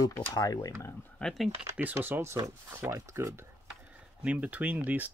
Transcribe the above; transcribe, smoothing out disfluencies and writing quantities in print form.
Group of Highwaymen. I think this was also quite good. And in between these